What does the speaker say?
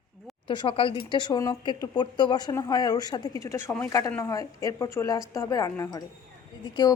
তো সকাল দিকটা সৌনককে একটু পড়তেও বসানো হয় আর ওর সাথে কিছুটা সময় কাটানো হয়। এরপর চলে আসতে হবে রান্নাঘরে। এদিকেও।